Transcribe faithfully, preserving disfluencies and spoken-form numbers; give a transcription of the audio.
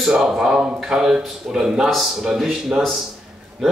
Warm, kalt oder nass oder nicht nass.